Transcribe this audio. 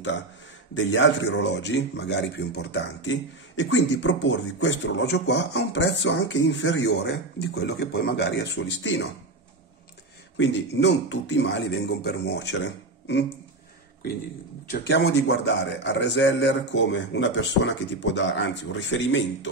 Degli altri orologi, magari più importanti, e quindi proporvi questo orologio qua a un prezzo anche inferiore di quello che poi magari è il suo listino. Quindi non tutti i mali vengono per nuocere. Quindi cerchiamo di guardare al reseller come una persona che ti può dare, anzi un riferimento.